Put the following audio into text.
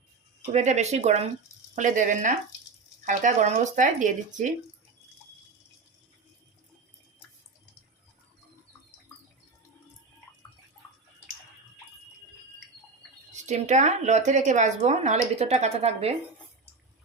খুব একটা বেশি গরম হলে দেবেন না, হালকা গরম অবস্থায় দিয়ে দিচ্ছি। স্টিমটা লতে রেখে ভাজবো, নাহলে ভিতরটা কাঁচা থাকবে।